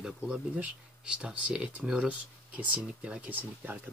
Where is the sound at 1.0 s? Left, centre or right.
Centre.